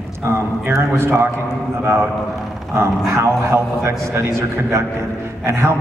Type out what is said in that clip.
Aaron was talking about how health effects studies are conducted and how